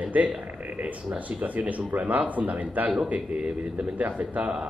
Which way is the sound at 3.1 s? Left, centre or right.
Right.